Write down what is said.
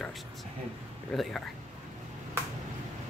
Instructions. They really are.